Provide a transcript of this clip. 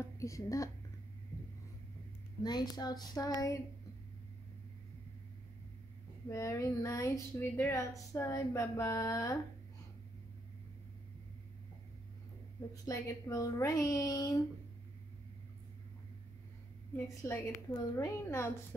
What is that? Nice outside. Very nice weather outside, Baba. Looks like it will rain. Looks like it will rain outside.